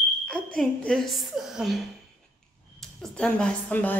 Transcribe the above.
I think this was done by somebody.